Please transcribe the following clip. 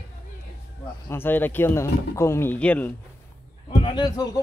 Vamos a ver aquí donde con Miguel. Hola, Nelson.